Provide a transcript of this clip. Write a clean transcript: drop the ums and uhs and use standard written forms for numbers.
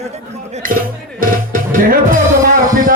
যেহেতু তোমার পিতা।